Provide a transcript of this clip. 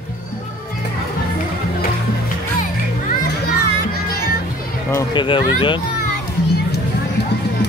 Okay, there we go.